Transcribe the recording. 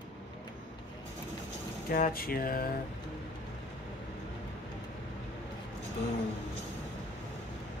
Gotcha. Boom.